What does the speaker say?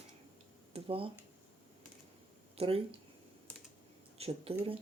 2, 3, 4.